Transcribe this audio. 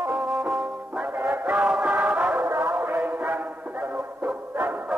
มาเถิดเรามาร่วมร้องเพลงกันสนุกสุขสันต์